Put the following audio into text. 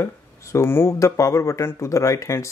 So move the power button to the right hand.